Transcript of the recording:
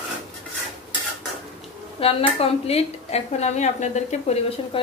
রান্না কমপ্লিট। এখন আমি আপনাদেরকে পরিবেশন করে।